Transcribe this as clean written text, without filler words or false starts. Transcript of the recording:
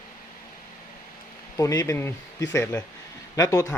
ตัวนี้เป็นพิเศษเลย และตัวฐาน